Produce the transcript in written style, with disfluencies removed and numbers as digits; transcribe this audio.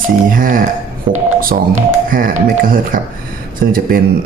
45625 เมกะเฮิรตซ์ครับ ซึ่งจะเป็น